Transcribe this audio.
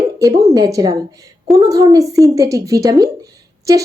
এবং ন্যাচারাল, কোনো ধরনের সিনথেটিক ভিটামিন। চেষ্টা।